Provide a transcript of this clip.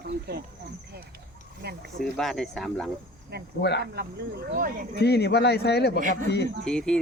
ของแท้ แม่น ซื้อบ้านได้สามหลัง แม่นคำลำลือ ที่นี่ว่าไล่ไซเลยบ่ครับที่ ที่